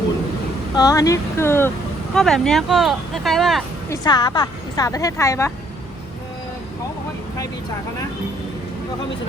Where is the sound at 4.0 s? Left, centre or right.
Centre.